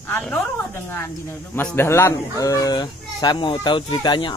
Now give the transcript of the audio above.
Alur wah dengan dina. Mas Dahlan, saya mau tahu ceritanya.